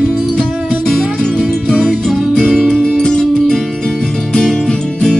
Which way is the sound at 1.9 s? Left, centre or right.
Centre.